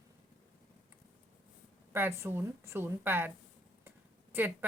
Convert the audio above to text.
8008 7